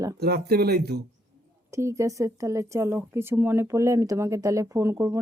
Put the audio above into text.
রাত্রেবেলাই তো। ঠিক আছে, তাহলে চলো, কিছু মনে পড়লে আমি তোমাকে তাহলে ফোন করবো।